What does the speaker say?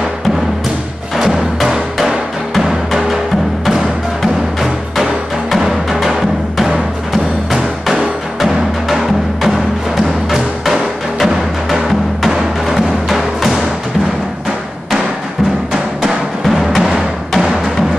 (no speech)